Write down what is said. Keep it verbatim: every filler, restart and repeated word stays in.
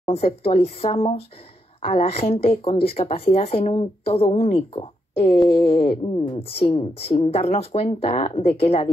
Conceptualizamos a la gente con discapacidad en un todo único, eh, sin, sin darnos cuenta de que la